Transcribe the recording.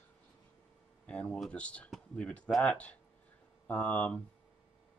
And we'll just leave it to that.